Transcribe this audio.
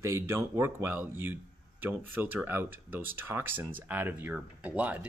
They don't work well. You don't filter out those toxins out of your blood.